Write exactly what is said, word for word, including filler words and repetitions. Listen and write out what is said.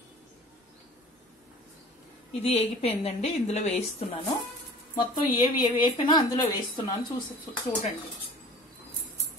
ఇది ఏగిపోయిందండి, ఇందులో వేస్తున్నాను. మొత్తం ఏవి ఏవి వేపినా అందులో వేస్తున్నాను, చూసి చూడండి.